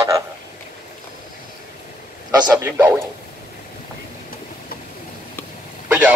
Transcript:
Nữa. Nó sẽ biến đổi. Bây giờ.